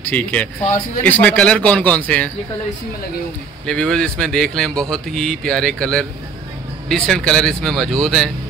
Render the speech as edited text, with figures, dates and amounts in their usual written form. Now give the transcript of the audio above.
ठीक है। इसमें कलर कौन कौन से हैं? ये कलर इसी में लगे हुए हैं। ले व्यूअर्स, इसमें देख लें, बहुत ही प्यारे colour, decent colour इसमें मौजूद हैं।